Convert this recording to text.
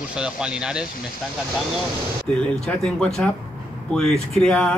Curso de Juan Linares, me está encantando. El chat en WhatsApp pues crea